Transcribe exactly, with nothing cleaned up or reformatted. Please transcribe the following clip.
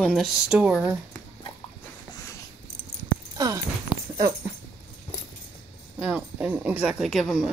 In the store. Uh, oh. Well, I didn't exactly give them a